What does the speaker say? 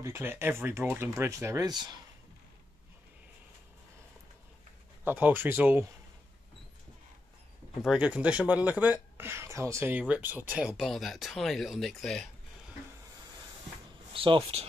Probably clear every Broadland bridge there is. Upholstery's all in very good condition by the look of it. Can't see any rips or tear bar that tiny little nick there. Soft.